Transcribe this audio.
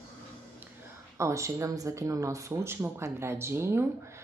Ó, chegamos aqui no nosso último quadradinho.